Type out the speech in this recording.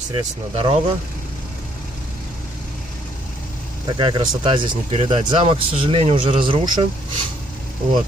Непосредственно дорога. Такая красота здесь не передать. Замок, к сожалению, уже разрушен. Вот.